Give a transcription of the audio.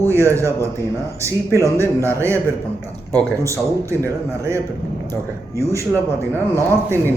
2 இயர்ஸாக பார்த்தீங்கன்னா சிபிஎல் வந்து நிறைய பேர் பண்ணுறாங்க. சவுத் இந்தியாவில் நிறைய பேர் பண்ணுறாங்க. யூஸ்வலாக பார்த்தீங்கன்னா நார்த் இந்தியன்.